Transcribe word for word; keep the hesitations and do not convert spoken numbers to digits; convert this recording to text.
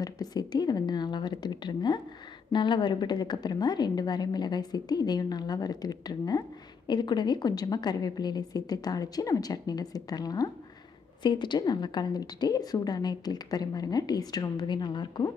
பருப்பு சேர்த்து இதை வந்து நல்லா வறுத்து விட்டுருங்க. நல்லா வறுபட்டதுக்கப்புறமா ரெண்டு வரை மிளகாய் சேர்த்து இதையும் நல்லா வறுத்து விட்டுருங்க. இது கூடவே கொஞ்சமாக கருவேப்பிலையில சேர்த்து தாளித்து நம்ம சட்னியில் சேர்த்துடலாம். சேர்த்துட்டு நல்லா கலந்து விட்டுட்டு சூடான இட்லிக்கு பரிமாறுங்க. டேஸ்ட்டு ரொம்பவே நல்லாயிருக்கும்.